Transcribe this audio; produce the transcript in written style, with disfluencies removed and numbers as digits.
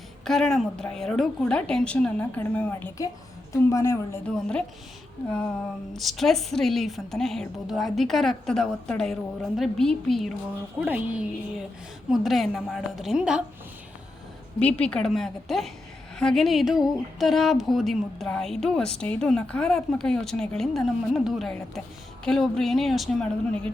ಕರ್ಣ ಮುದ್ರ ಎರಡೂ ಕೂಡ ಟೆನ್ಷನನ್ನು ಕಡಿಮೆ ಮಾಡಲಿಕ್ಕೆ ತುಂಬಾ ಒಳ್ಳೆಯದು. ಅಂದರೆ ಸ್ಟ್ರೆಸ್ ರಿಲೀಫ್ ಅಂತಲೇ ಹೇಳ್ಬೋದು. ಅಧಿಕ ರಕ್ತದ ಒತ್ತಡ ಇರುವವರು, ಅಂದರೆ BP ಇರುವವರು ಕೂಡ ಈ ಮುದ್ರೆಯನ್ನು ಮಾಡೋದ್ರಿಂದ BP ಕಡಿಮೆ ಆಗುತ್ತೆ. ಹಾಗೆಯೇ ಇದು ಉತ್ತರಾಬೋಧಿ ಮುದ್ರಾ, ಇದು ಅಷ್ಟೇ, ಇದು ನಕಾರಾತ್ಮಕ ಯೋಚನೆಗಳಿಂದ ನಮ್ಮನ್ನು ದೂರ ಇಡುತ್ತೆ. ಕೆಲವೊಬ್ಬರು ಏನೇ ಯೋಚನೆ ಮಾಡಿದ್ರು ನೆಗೆಟಿವ್.